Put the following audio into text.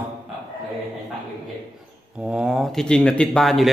ครับเลยให้ช่างอื่นมาเฮ็ด อ๋อที่จริงเนี่ยติดบ้านอยู่แล้ว